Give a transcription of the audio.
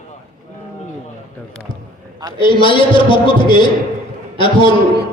এই মাইয়েতের পক্ষ থেকে এখন।